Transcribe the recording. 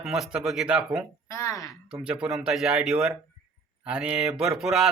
मस्तपैकी दाखवू तुमच्या पूनमताईच्या आयडीवर आणि भरपूर.